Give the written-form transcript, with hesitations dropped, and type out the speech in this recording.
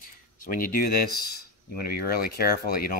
So when you do this, you want to be really careful that you don't